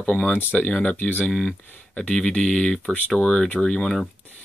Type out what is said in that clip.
Couple months that you end up using a DVD for storage, or you want to